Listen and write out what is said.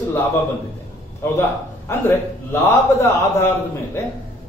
ಲಾಭ ಬಂದಿದೆ, ಹೌದಾ? ಅಂದ್ರೆ ಲಾಭದ ಆಧಾರದ ಮೇಲೆ.